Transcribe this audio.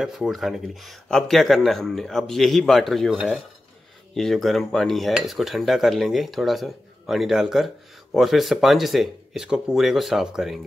Food खाने के लिए। अब क्या करना है हमने, अब यही वाटर जो है, ये जो गर्म पानी है, इसको ठंडा कर लेंगे थोड़ा सा पानी डालकर, और फिर स्पंज से इसको पूरे को साफ करेंगे।